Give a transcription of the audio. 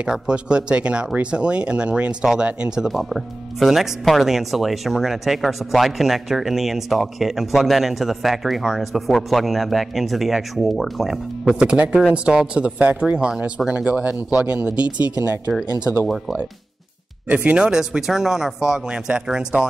Our push clip taken out recently and then reinstall that into the bumper. For the next part of the installation, we're going to take our supplied connector in the install kit and plug that into the factory harness before plugging that back into the actual work lamp. With the connector installed to the factory harness, we're going to go ahead and plug in the DT connector into the work light. If you notice, we turned on our fog lamps after installing